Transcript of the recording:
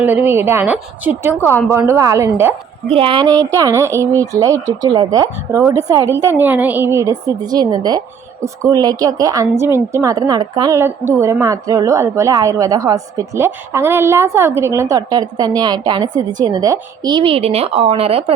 ഉള്ളൊരു വീടാണ്. ചുറ്റും കോമ്പൗണ്ട് വാളുണ്ട്. ഗ്രാനൈറ്റ് ആണ് ഈ വീട്ടിൽ ഇട്ടിട്ടുള്ളത്. റോഡ് സൈഡിൽ തന്നെയാണ് ഈ വീട് സ്ഥിതി ചെയ്യുന്നത്. സ്കൂളിലേക്കൊക്കെ 5 മിനിറ്റ് മാത്രം നടക്കാനുള്ള ദൂരം മാത്രമേ ഉള്ളൂ. അതുപോലെ ആയുർവേദ ഹോസ്പിറ്റൽ, അങ്ങനെ എല്ലാ സൗകര്യങ്ങളും തൊട്ടടുത്ത് തന്നെയായിട്ടാണ് സ്ഥിതി ചെയ്യുന്നത്. ഈ വീടിന് ഓണർ.